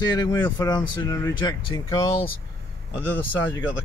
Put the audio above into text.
Steering wheel for answering and rejecting calls. On the other side you've got the